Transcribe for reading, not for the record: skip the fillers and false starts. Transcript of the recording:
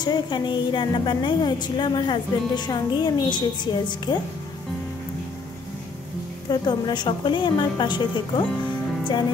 এখানে এই রান্নাবান্নাই হয়েছিল, আমার হাজব্যান্ডের সঙ্গেই আমি এসেছি আজকে। তো তোমরা সকলেই আমার পাশে থেকো। চ্যানেল।